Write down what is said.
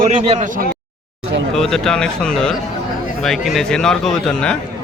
কবুতরটা অনেক সুন্দর, ভাই কিনেছে। নর কবুতর না?